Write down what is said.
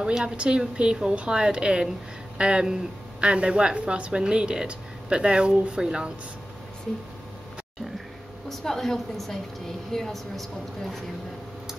We have a team of people hired in and they work for us when needed, but they're all freelance. I see. What's about the health and safety? Who has the responsibility of it?